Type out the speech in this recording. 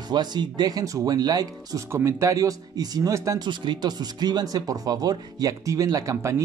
Fue así, dejen su buen like, sus comentarios y si no están suscritos, suscríbanse por favor y activen la campanita.